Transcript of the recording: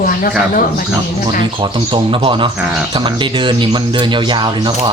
เนาะค่ะเนาะบัดนี้นะคะ งวดนี้ขอตรงๆนะพ่อเนาะ ครับ ถ้ามันได้เดินนี่มันเดินยาวๆเลยนะพ่อ